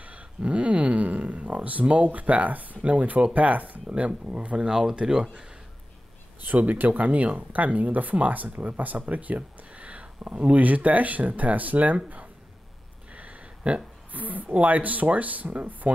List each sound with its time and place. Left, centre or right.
0.0 s a sound: right
0.5 s speech: right
2.5 s speech: right
2.8 s speech: right
4.3 s speech: right
4.6 s speech: right
6.4 s speech: right
13.1 s a sound: right
14.1 s speech: right